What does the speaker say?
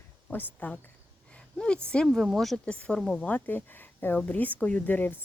Ось так. Ну і цим ви можете сформувати обрізкою деревця.